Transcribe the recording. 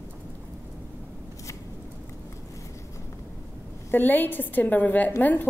The latest timber revetment